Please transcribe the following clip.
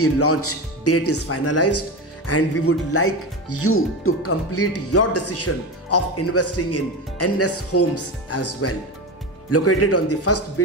Launch date is finalized, and we would like you to complete your decision of investing in NS Homes as well. Located on the first